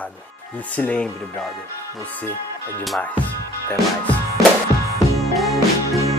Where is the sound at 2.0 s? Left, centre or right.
Left.